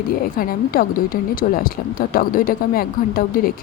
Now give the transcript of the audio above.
দিয়ে এখানে আমি টক দইটা নিয়ে চলে আসলাম। তো টক দইটাকে আমি 1 ঘন্টা অবধি রেখে।